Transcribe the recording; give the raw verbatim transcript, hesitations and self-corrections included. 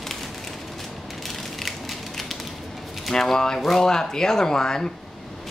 Now while I roll out the other one,